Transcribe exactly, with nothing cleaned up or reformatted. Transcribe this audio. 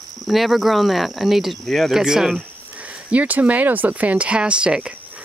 Never grown that. I need to get Yeah, they're good. some. Your tomatoes look fantastic.